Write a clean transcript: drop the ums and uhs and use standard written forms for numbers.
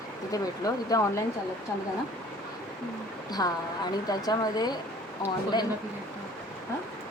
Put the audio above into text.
तिथे भेटलो. तिथे ऑनलाईन चालू चालू झाला. हां, आणि त्याच्यामध्ये ऑनलाईन, हां.